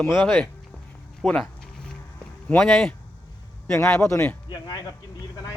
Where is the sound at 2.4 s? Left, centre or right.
Centre.